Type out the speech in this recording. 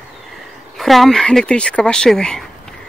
В храм электрического Шивы.